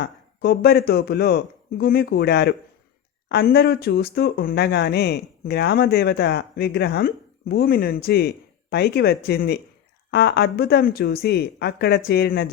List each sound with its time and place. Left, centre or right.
0.0 s speech: left